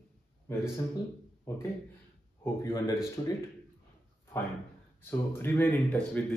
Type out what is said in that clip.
Very simple. Okay. Hope you understood it. Fine. So remain in touch with the